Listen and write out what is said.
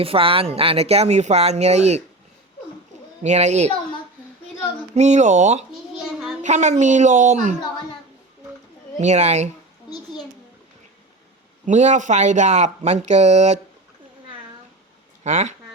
ฟัน ในแก้วมีฟัน มีอะไรอีก มีอะไรอีก มีลมครับมีลม มีเหรอ มีเทียนครับ ถ้ามันมีลม ความร้อนครับ มีอะไร มีเทียน เมื่อไฟดับมันเกิด หนาว ฮะ